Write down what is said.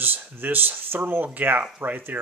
This thermal gap right there.